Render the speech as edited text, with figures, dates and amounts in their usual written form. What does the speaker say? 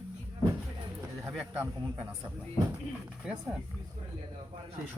এই যে হেভি একটা আনকমন প্যান আছে আপনার, ঠিক আছে? সেই।